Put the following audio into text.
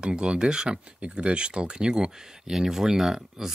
Бангладеша, и когда я читал книгу, я невольно